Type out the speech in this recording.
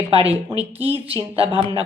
পারে, উনি কী চিন্তা ভাবনা।